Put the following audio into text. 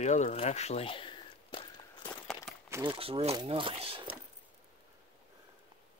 The other one actually looks really nice.